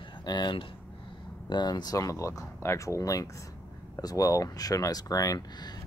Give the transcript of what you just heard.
And then some of the actual length as well, show nice grain.